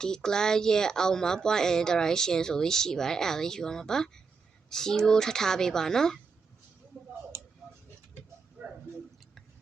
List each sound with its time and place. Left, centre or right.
0.0 s speech: centre
7.3 s tick-tock: right